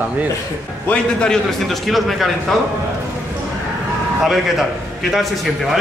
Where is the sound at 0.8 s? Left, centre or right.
Centre.